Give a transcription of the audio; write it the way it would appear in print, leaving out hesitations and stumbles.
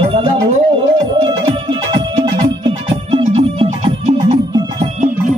દાદા ભલો.